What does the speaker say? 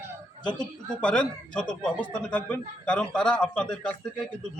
যতটুকু পারেন সতর্ক অবস্থানে থাকবেন, কারণ তারা আপনাদের কাছ থেকে কিন্তু।